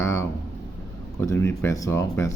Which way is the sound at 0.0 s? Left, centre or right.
Centre.